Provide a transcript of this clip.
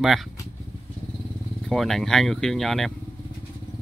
3. Phôi nặng hai người khiêng nha anh em.